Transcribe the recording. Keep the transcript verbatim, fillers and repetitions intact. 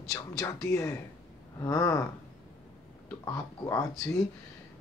जम जाती है। हाँ, तो आपको आज से।